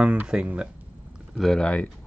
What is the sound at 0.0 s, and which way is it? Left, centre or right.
Speech, centre.